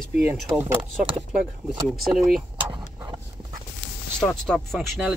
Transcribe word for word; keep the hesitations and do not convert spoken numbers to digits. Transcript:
S B and twelve volt socket plug with your auxiliary. Start stop functionality.